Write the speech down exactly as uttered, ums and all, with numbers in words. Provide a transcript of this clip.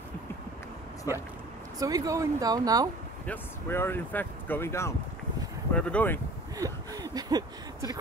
It's fine. Yeah. So we're going down now. Yes, we are in fact going down. Where are we going? To the